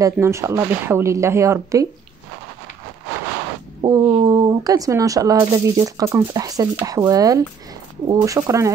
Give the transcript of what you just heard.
بلادنا ان شاء الله بحول الله يا ربي. وكنتمنى ان شاء الله هذا الفيديو تلقاكم في أحسن الأحوال، وشكرا.